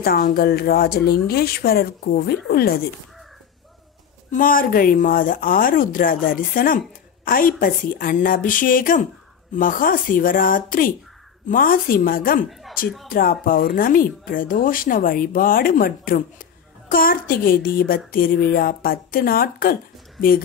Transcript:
தாங்கல் ராஜலிங்கேஸ்வரர் கோவில் உள்ளது. மார்கழி மாத ஆருத்ரா தரிசனம், ஐப்பசி அன்னாபிஷேகம், மகா சிவராத்திரி, மாசி மகம், சித்ரா பௌர்ணமி, பிரதோஷ வழிபாடு மற்றும் கார்த்திகை தீபத் திருவிழா 10 நாட்கள் வெகு